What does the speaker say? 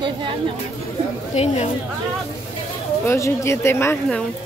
R$2 não, né? Tem não. Hoje em dia tem mais não.